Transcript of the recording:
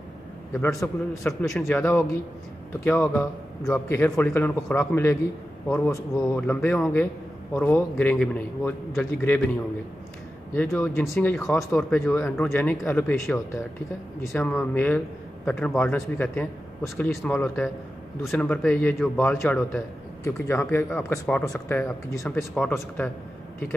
जब blood circulation ज़्यादा होगी तो क्या होगा, जो आपके हेयर फॉलिकल है उनको खुराक मिलेगी और वो लंबे होंगे और वो गिरेंगे भी नहीं, वो जल्दी गिरे भी नहीं होंगे। ये जो जिनसिंग है ये ख़ास तौर पे जो एंड्रोजेनिक एलोपेशिया होता है, ठीक है, जिसे हम male pattern baldness भी कहते हैं, उसके लिए इस्तेमाल होता है। दूसरे नंबर पे ये जो बाल चाड़ होता है, क्योंकि जहाँ पे आपका स्पॉट हो सकता है, आपके जिस्म पे स्पॉट हो सकता है, ठीक है।